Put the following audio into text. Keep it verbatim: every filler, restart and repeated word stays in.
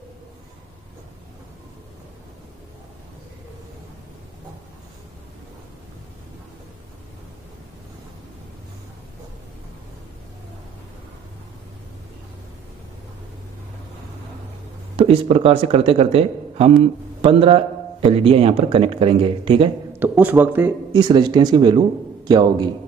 तो इस प्रकार से करते करते हम पंद्रह एलईडी यहाँ पर कनेक्ट करेंगे, ठीक है। तो उस वक्त इस रेजिस्टेंस की वैल्यू क्या होगी।